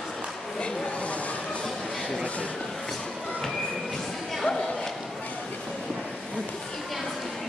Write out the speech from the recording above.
She's like a